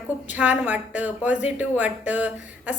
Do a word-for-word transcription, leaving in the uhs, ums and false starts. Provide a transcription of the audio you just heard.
खूप छान वाटतं, पॉझिटिव्ह वाटतं. असं.